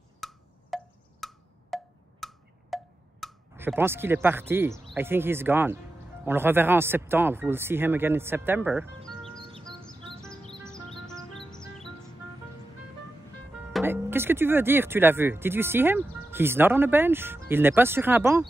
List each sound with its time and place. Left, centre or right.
0.2 s wood block: centre
4.8 s speech: centre
10.7 s music: centre
13.7 s speech: centre